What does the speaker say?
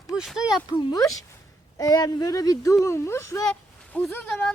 Yapılmış. Yani böyle bir durulmuş ve uzun zaman.